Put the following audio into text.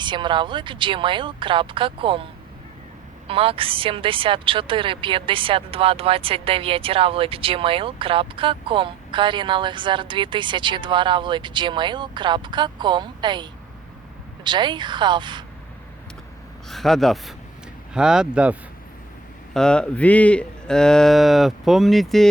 Равлик gmail.com. Max 745229 равлик gmail.com. Каріна Легзар 2002 равлик gmail.com. A. J. Хаф. Хадав. Хадав. Вы помните?